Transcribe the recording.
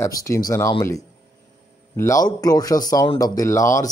Ebstein's anomaly. Loud closure sound of the large